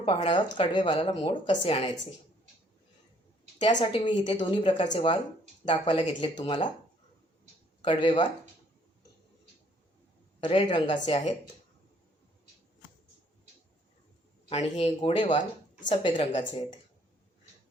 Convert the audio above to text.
पाहणार आहोत कडवे वालाला मोड कसे आणायचे. त्यासाठी मी इथे दोन्ही प्रकारचे वाल दाखवायला घेतलेत तुम्हाला. कडवे वाल रेड रंगाचे आहेत आणि हे गोडे वाल सफेद रंगाचे आहेत.